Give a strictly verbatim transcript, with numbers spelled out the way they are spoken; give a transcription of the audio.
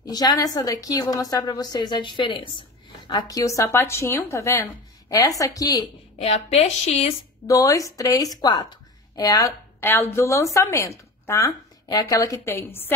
E já nessa daqui, eu vou mostrar pra vocês a diferença. Aqui o sapatinho, tá vendo? Essa aqui é a P X dois três quatro. É a, é a do lançamento, tá? É aquela que tem